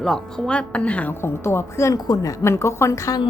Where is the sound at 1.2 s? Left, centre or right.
Left.